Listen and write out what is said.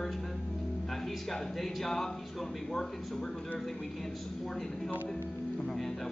Encouragement. He's got a day job. He's going to be working, so we're going to do everything we can to support him and help him. And